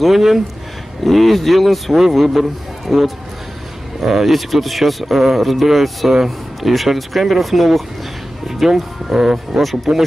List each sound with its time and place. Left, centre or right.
0.0 s a man's voice: centre